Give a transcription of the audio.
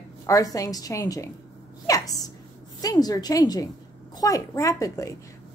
Are things changing? Yes, things are changing quite rapidly.